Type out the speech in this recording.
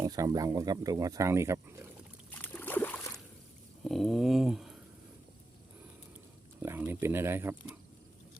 องสามหลังก่อนครับเดี๋ยวมาทางนี้ครับ โอ้ หลังนี้เป็นอะไรครับ